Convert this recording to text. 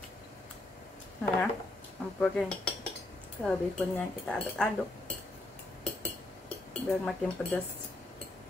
Nah ya, campurin ke bihunnya, kita aduk-aduk biar makin pedas.